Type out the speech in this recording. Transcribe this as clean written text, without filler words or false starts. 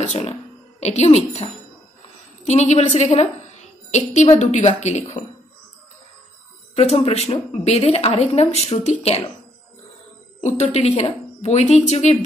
আলোচনা, এটিও মিথ্যা। তিনি কি বলেছে দেখে নাও, একটি বা দুটি বাক্যে লেখো। প্রথম প্রশ্ন, বেদের আরেক নাম শ্রুতি কেন? উত্তরটি লিখে নাও, বৈদিক যুগে।